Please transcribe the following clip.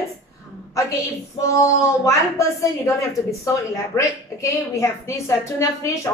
Okay, if for one person, you don't have to be so elaborate. Okay, we have this tuna fish.